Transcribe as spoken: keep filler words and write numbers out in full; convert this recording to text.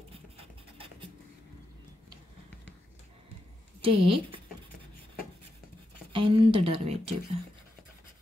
Take nth derivative.